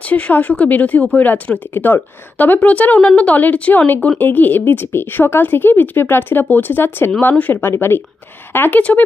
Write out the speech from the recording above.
শাসক বিরোধী উভয় রাজনৈতিক দল। তবে প্রচারে অন্যান্য দলের চেয়ে অনেক গুণ এগিয়ে বিজেপি। সকাল থেকে বিজেপি প্রার্থীরা পৌঁছে যাচ্ছেন মানুষের বাড়ি বাড়ি। একই ছবি।